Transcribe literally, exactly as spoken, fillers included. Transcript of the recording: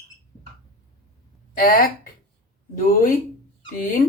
এক, দুই, তিন।